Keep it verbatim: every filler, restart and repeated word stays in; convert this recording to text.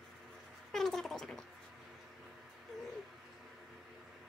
Para medyo natutuyo siya konti. Ayan.